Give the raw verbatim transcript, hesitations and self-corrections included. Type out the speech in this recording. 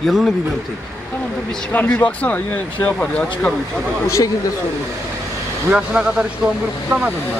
Yılını biliyorum tek. Tamam dur biz çıkarız. Bir baksana yine şey yapar ya, çıkar büyük ihtimalle. O şekilde soruyor. Bu yaşına kadar hiç doğum günü kutlamadın mı?